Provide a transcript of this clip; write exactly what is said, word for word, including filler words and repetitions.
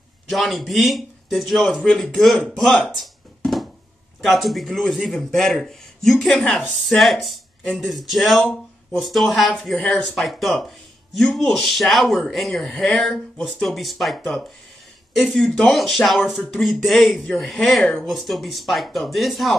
Johnny B, this gel is really good, but Got to Be Glue is even better. You can have sex and this gel will still have your hair spiked up. You will shower and your hair will still be spiked up. If you don't shower for three days, your hair will still be spiked up. This is how